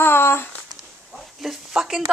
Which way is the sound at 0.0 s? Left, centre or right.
Left.